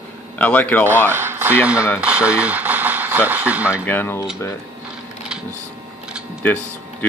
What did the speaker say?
I like it a lot. See, I'm gonna show you. Start shooting my gun a little bit. Just do